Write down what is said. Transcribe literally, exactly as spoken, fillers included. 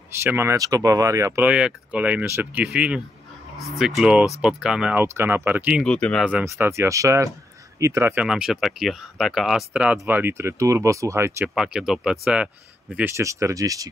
Siemaneczko, Bawaria Projekt, kolejny szybki film z cyklu spotkane autka na parkingu, tym razem stacja Shell i trafia nam się taki, taka Astra, dwa litry turbo, słuchajcie, pakiet O P C, dwieście czterdzieści.